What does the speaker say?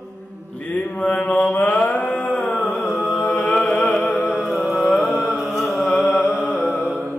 Λιμενωμέν.